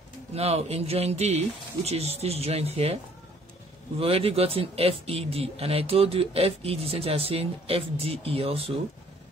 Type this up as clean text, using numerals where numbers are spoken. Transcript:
Now in joint D, which is this joint here, we've already gotten FED, and I told you FED since I'm saying FDE also.